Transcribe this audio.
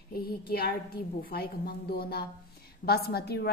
Hei hi KRT buhfai ka hmang dawn a, basmati.